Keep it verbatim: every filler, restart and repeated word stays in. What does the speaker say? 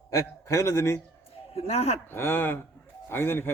এ খাইও না জানি। না। হ্যাঁ, আমি জানি।